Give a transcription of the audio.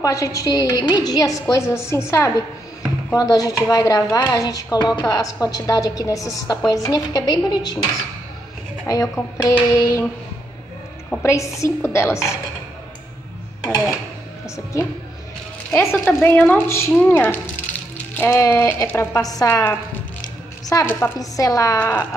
Pra gente medir as coisas assim, sabe? Quando a gente vai gravar, a gente coloca as quantidades aqui nessas tapoezinhas, fica bem bonitinho. Aí eu comprei 5 delas. Olha, essa aqui. Essa também eu não tinha. É pra passar, sabe? Pra pincelar.